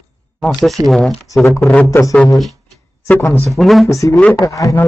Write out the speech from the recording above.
No sé si será correcto hacer... Sé, cuando se funde un fusible, ay, no.